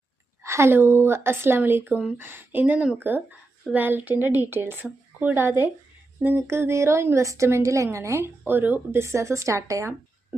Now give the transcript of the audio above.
Hello, അസ്സലാമു അലൈക്കും. ഇന്ന് നമുക്ക് വാലറ്റിന്റെ ഡീറ്റെയിൽസും കൂടാതെ നിങ്ങൾക്ക് സീറോ ഇൻവെസ്റ്റ്മെൻറ്റിൽ എങ്ങനെ ഒരു ബിസിനസ് സ്റ്റാർട്ട് ചെയ്യാം.